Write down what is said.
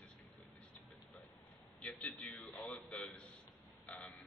Is completely stupid, but you have to do all of those.